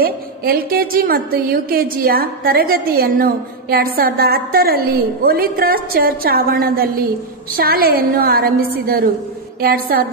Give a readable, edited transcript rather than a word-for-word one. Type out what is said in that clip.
LKG ಮತ್ತು ಯುಕೆಜಿಯ ತರಗತಿಯನ್ನು 2010ರಲ್ಲಿ ಹೋಲಿ cross church ಆವರಣದಲ್ಲಿ ಶಾಲೆಯನ್ನು ಆರಂಭಿಸಿದರು.